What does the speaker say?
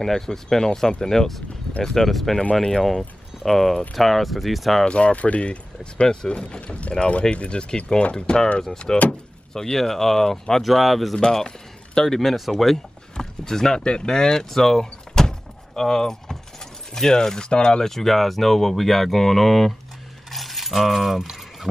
Can actually spend on something else instead of spending money on tires, because these tires are pretty expensive and I would hate to just keep going through tires and stuff. So yeah, my drive is about 30 minutes away, which is not that bad. So yeah, just thought I'd let you guys know what we got going on.